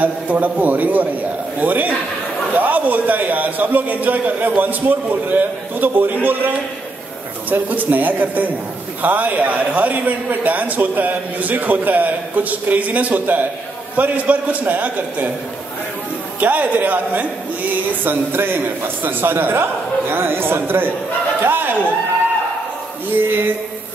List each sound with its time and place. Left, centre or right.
0.0 s a man's voice: right
16.3 s a man's voice: right
23.1 s a man's voice: right